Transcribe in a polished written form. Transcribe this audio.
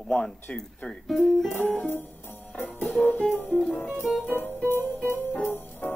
1, 2, 3.